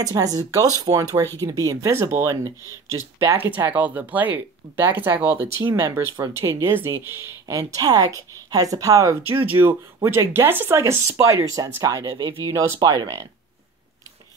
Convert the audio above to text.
Phantom has his ghost form to where he can be invisible and just back attack all the team members from Team Disney. And Tech has the power of Juju, which I guess is like a spider sense kind of, if you know Spider-Man.